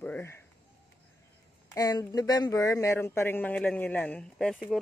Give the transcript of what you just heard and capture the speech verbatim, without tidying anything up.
And November, meron pa ring mangilan-ngilan. Pero siguro